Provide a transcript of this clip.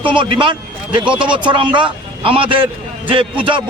Demand যে গত বছর আমরা আমাদের যে পূজা।